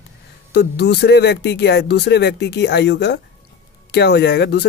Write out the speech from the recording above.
तो दूसरे व्यक्ति की आयु का क्या हो जाएगा, दूसरे